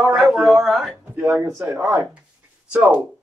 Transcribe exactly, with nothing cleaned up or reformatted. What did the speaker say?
All right, we're all right. Yeah, I'm gonna say, all right. So.